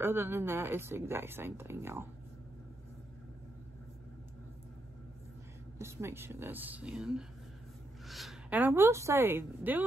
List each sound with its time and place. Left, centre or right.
0.0 s speech: centre
5.8 s speech: centre